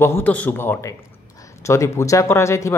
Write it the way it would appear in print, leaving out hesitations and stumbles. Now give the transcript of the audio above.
ବହୁତ ଶୁଭ ଅଟେ। ଯଦି ପୂଜା କରାଯାଇଥିବା।